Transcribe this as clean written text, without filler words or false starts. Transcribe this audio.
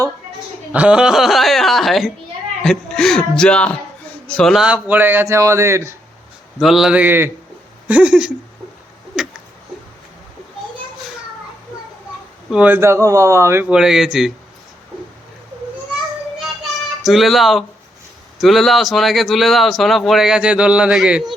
হায় হায়, যা সোনা পড়ে গেছে আমাদের দোলনা থেকে। ওই দেখো বাবা, আমি পড়ে গেছি। তুলে দাও, তুলে দাও সোনাকে, তুলে দাও, সোনা পড়ে গেছে দোলনা থেকে।